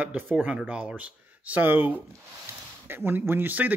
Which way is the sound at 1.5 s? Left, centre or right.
Right.